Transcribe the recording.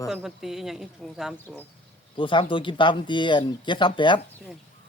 เพิ่นตีอีหยังอีปูสามตัว ปูสามตัวกินปลามันตีอัน738 ติ